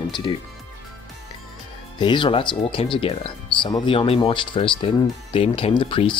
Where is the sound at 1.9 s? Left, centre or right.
Centre.